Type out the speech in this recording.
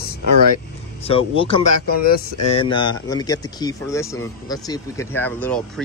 All right, so we'll come back on this, and let me get the key for this, and let's see if we could have a little